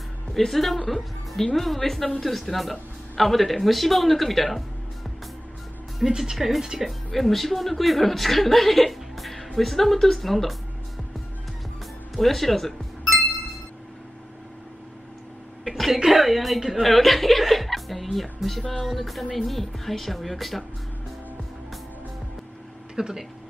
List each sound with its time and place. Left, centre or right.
0.4 s a woman's voice: centre
6.0 s speech: centre
6.3 s speech: centre
6.8 s speech: centre
7.2 s a woman's voice: centre
12.2 s music: centre
15.7 s cough: centre
16.1 s speech: centre
16.8 s speech: centre
22.9 s speech: centre